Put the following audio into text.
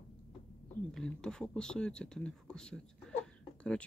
Блін, то фокусується, то не фокусується. Коротше,